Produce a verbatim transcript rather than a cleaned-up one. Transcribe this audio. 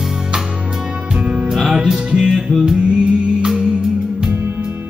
I just can't believe.